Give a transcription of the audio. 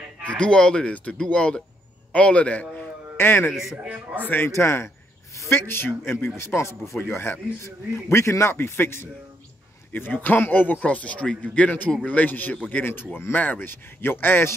To do all of this, to do all of that, and at the same time, fix you and be responsible for your happiness. We cannot be fixing you. If you come over across the street, you get into a relationship or get into a marriage, your ass